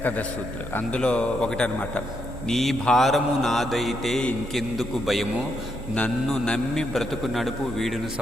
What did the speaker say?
ఏకాదశ సూత్రాలు. అందులో ఒకటనమాట, నీ భారము నాదైతే ఇంకెందుకు భయము, నన్ను నమ్మి బ్రతుకు నడుపు వీడును.